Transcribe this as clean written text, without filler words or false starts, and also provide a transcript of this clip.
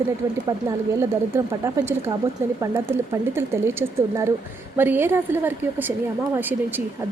14 ఏళ్ల దరిద్రం పటాపంచలు కాబోతుందని పండితులు తెలియజేస్తూ ఉన్నారు. మరి ఏ రాశుల వారికి యొక్క శని అమావాస్య నుంచి